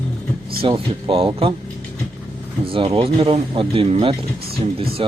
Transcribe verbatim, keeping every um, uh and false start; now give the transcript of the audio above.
Селфі-палка за розміром один метр сімдесят.